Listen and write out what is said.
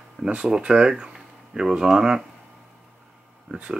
And this little tag, it was on it. It's a